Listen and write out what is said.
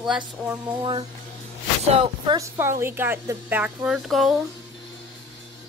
Less or more. So first of all, we got the backward goal.